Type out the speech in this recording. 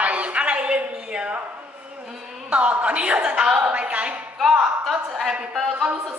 อะไรอย่างเงี้ย ต่อก่อนที่เราจะเดาไปไกล ก็เจ้าชายปีเตอร์ก็รู้สึก